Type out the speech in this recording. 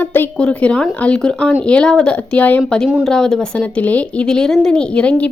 கூறுகிறான் அல் குர்ஆன் 7வது அத்தியாயம் 13வது வசனத்திலே, இதிலிருந்து நீ இறங்கி.